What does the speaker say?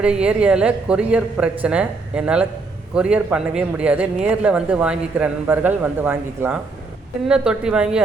ஏரியாவில் கொரியர் பிரச்சனை, என்னால் கொரியர் பண்ணவே முடியாது. நேரில் வந்து வாங்கிக்கிற நண்பர்கள் வந்து வாங்கிக்கலாம். சின்ன தொட்டி வாங்கி.